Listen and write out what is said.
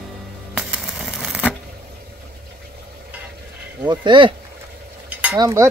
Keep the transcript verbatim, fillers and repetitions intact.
โอเค งามเบิด